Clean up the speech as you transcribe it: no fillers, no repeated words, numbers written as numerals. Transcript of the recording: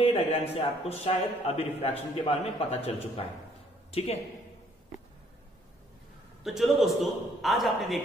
Diagram से आपको शायद अभी रिफ्रैक्शन के बारे में पता चल चुका है, ठीक है। तो चलो दोस्तों, आज आपने देखा।